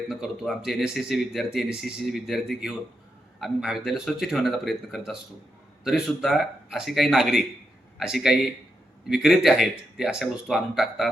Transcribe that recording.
करतो. आमचे NSSचे विद्यार्थी, NCCचे विद्यार्थी घेऊन आम्ही महाविद्यालय स्वच्छ ठेवण्याचा प्रयत्न करत असतो. तरीसुद्धा असे काही नागरिक, असे काही विक्रेते आहेत, ते अशा वस्तू आणून टाकतात.